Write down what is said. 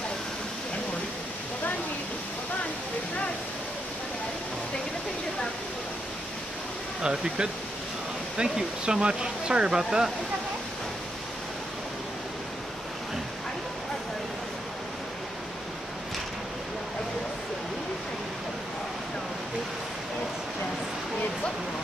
Hold on, Pete. Hold on. Close your eyes. Okay, taking a picture though. If you could. Thank you so much. Sorry about that. It's okay. It's cool.